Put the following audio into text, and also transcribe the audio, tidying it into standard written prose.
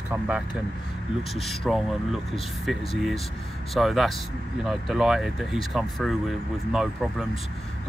Come back and looks as strong and look as fit as he is. So that's, you know, delighted that he's come through with no problems.